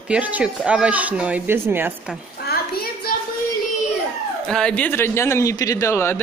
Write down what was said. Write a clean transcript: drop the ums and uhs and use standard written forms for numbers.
Перчик овощной, без мяска. Обед забыли. А обед родня нам не передала, да?